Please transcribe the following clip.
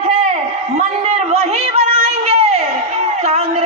थे, मंदिर वही बनाएंगे। कांग्रेस।